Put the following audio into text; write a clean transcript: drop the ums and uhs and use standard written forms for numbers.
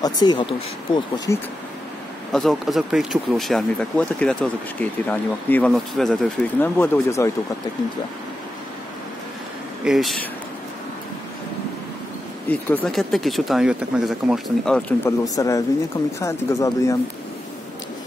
A C6-os pótkocsik, azok pedig csuklós járművek voltak, illetve azok is kétirányúak. Nyilván ott vezetőfülke nem volt, de ugye az ajtókat tekintve. És így közlekedtek, és utána jöttek meg ezek a mostani alacsony padló szerelvények, amik hát igazából ilyen